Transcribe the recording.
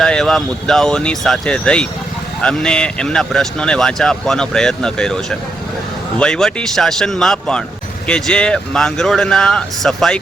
એવા મુદ્દાઓની સાથે રહી અમને એમના પ્રશ્નોને વાચા આપવાનો પ્રયત્ન કર્યો છે. વહીવટી શાસનમાં પણ કે જે માંગરોળના સફાઈ